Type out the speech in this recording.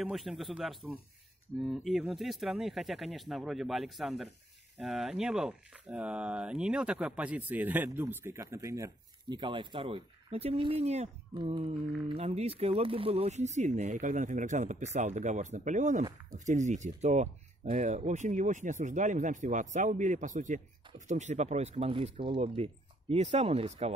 Мощным государством. И внутри страны, хотя, конечно, вроде бы Александр не имел такой оппозиции думской, как, например, Николай II, но, тем не менее, английское лобби было очень сильное. И когда, например, Александр подписал договор с Наполеоном в Тильзите, то, в общем, его очень осуждали. Мы знаем, что его отца убили, по сути, в том числе по проискам английского лобби. И сам он рисковал.